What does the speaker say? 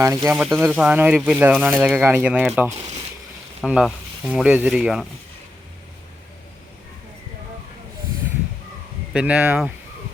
കാണിക്കാൻ പറ്റുന്നൊരു സാധനം ഇരിപ്പില്ല, അതുകൊണ്ടാണ് ഇതൊക്കെ കാണിക്കുന്നത് കേട്ടോ. കണ്ടോ, മൂടി വെച്ചിരിക്കുകയാണ്. പിന്നെ.